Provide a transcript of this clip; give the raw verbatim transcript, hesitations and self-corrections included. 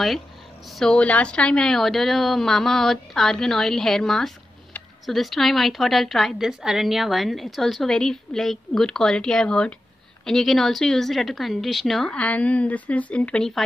Oil. So last time I ordered a Mamaearth Argan Oil hair mask. So this time I thought I'll try this Aaranyaa one. It's also very like good quality, I've heard, and you can also use it as a conditioner. And this is in twenty-five.